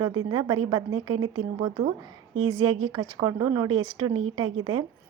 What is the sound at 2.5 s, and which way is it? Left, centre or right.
Speech, centre.